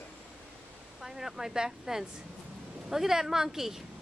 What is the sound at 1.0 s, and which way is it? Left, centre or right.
Speech, centre.